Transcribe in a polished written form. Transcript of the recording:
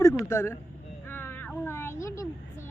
எப்படி கொடுத்தாரு? உங்க யூடியூப்.